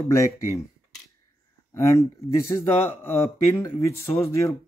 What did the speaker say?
Black team. And this is the pin which shows their